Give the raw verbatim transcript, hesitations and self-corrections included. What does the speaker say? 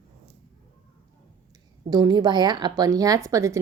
दोन्ही बाह्या आपण ह्याच पद्धतीने.